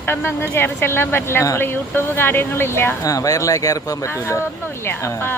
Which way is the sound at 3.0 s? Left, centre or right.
Left.